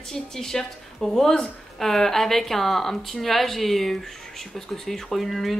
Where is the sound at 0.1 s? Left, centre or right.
Centre.